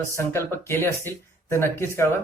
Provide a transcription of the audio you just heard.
संकल्प केले असतील तर नक्कीच कळवा.